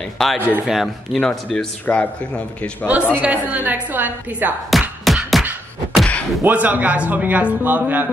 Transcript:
All right, JD fam, you know what to do. Subscribe, click the notification bell. We'll see you guys in the next one. Peace out. What's up, guys? Hope you guys love that